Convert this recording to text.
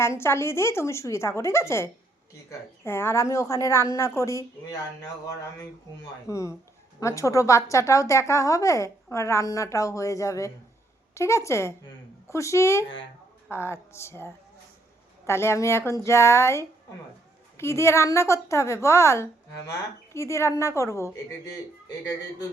Fan চালিয়ে দিই, তুমি শুয়ে থাকো, ঠিক আছে? ঠিক আছে। হ্যাঁ, আর আমি ওখানে রান্না করি। তুমি রান্না কর, আমি ঘুমাই। আমার ছোট বাচ্চাটাও দেখা হবে, আমার রান্নাটাও হয়ে যাবে, ঠিক আছে? খুশি? হ্যাঁ। আচ্ছা, তাহলে আমি এখন যাই। আমার কি দিয়ে রান্না করতে হবে বল? হ্যাঁ মা। কি দিয়ে রান্না করব? এটা দিয়ে তো।